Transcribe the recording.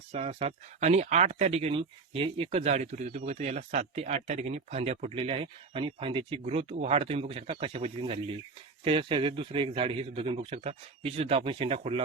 6, 7 आणि 8 त्या ठिकाणी हे एकच झाड आहे तुरीचं. तुम्ही बघा, याला 7 ते 8 त्या ठिकाणी फांद्या फुटलेल्या आहे आणि फांद्याची ग्रोथ वाढ तुम्ही बघू शकता कशा पद्धतीने झालेली आहे. त्याच्या शेजारी दुसरं एक झाड हे सुद्धा तुम्ही बघू शकता, याची सुद्धा आपण शेंडा खोडला.